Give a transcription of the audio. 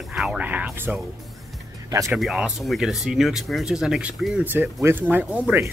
An hour and a half, so that's gonna be awesome. We get to see new experiences and experience it with my hombres.